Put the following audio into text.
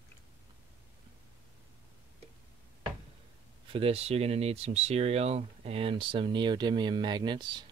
For this, you're going to need some cereal and some neodymium magnets.